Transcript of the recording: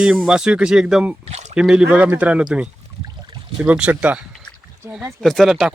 ही मासुई कशी एकदम हे मेली बघा मित्रांनो, तुम्ही हे बघू शकता. तर चला टाकू.